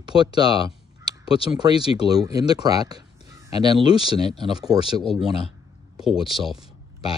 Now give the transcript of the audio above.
Put some Krazy Glue in the crack and then loosen it, and of course it will want to pull itself back.